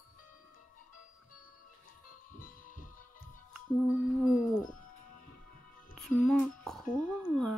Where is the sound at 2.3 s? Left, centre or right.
Left.